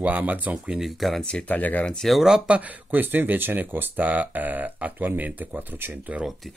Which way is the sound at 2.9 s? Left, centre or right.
Right.